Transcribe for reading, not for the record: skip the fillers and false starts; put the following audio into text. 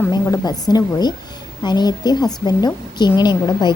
അമ്മയും കൂടെ ബസ്സിന് പോയി. അനിയത്തിയും ഹസ്ബൻഡും കിങ്ങിണിയും കൂടെ ബൈക്ക്.